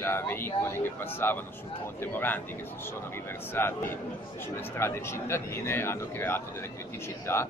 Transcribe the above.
Veicoli che passavano sul ponte Morandi, che si sono riversati sulle strade cittadine, hanno creato delle criticità.